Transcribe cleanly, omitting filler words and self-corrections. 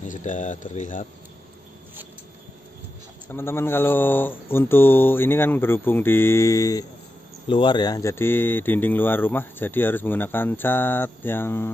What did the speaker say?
Ini sudah terlihat. Teman-teman, kalau untuk ini kan berhubung di luar ya, jadi dinding luar rumah, jadi harus menggunakan cat yang